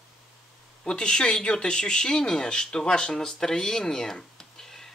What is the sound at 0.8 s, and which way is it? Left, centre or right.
Speech, centre.